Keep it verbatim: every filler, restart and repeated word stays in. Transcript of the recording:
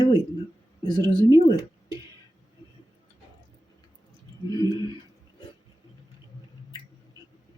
Видно. Ви зрозуміли? М.